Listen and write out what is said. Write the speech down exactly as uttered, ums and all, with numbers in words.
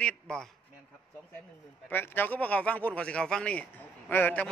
นิดบ่ แม่นครับสองแสนหนึ่งหมื่นแปด ไปเจ้าก็บ่เข้าฟังพุ่นขอสิเข้าฟังนี่เออจัง